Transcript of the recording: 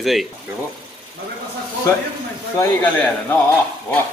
Aí. Gravou? Isso aí, galera. Não, ó, ó.